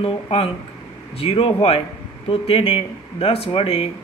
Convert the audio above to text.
અંક 0 હોય તો તેને 10 વડે.